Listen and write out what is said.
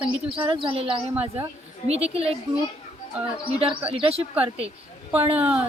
संगीत विशारद झालेलं आहे माझं. मी देखील एक ग्रुप लिडरशिप करते, पण.